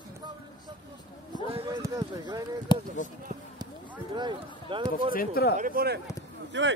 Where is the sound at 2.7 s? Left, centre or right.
Centre.